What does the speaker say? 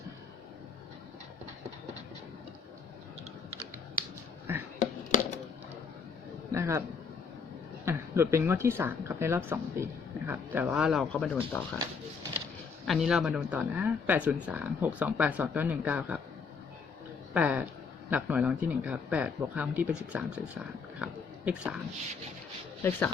นะครับ หลุดเป็นงวดที่3ครับในรอบ2ปีนะครับ แต่ว่าเราเข้ามาโดนต่อครับ อันนี้เรามาโดนต่อนะ803 628 2919ครับ8หลักหน่วยรองที่1ครับ8บวก5ที่เป็น13ใส่3ครับเลข3เลข3